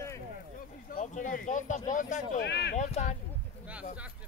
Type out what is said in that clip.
Dobrze, dobrze, zostań, zostań tu, zostań!